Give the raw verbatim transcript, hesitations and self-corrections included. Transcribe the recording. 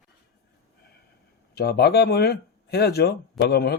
자, 마감을 해야죠. 마감을.